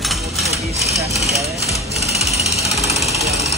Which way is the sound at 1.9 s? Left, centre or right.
Centre.